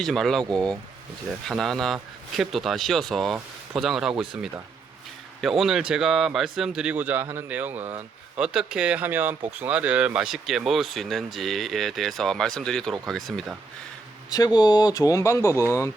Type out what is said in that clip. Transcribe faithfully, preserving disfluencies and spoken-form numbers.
말라고 이제 하나하나 캡도 다 씌워서 포장을 하고 있습니다. 예, 오늘 제가 말씀드리고자 하는 내용은 어떻게 하면 복숭아를 맛있게 먹을 수 있는지에 대해서 말씀드리도록 하겠습니다. 최고 좋은 방법은